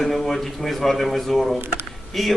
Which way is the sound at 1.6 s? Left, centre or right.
Right.